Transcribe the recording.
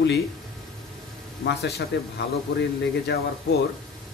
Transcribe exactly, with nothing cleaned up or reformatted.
মাছের সাথে ভালো করে লেগে যাওয়ার পর।